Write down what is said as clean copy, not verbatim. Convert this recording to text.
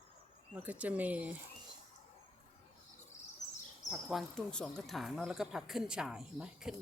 มันก็จะมี ผักกวางตุ้งสองกระถางเนาะแล้วก็ผักขึ้นฉ่ายเห็นไหมขึ้น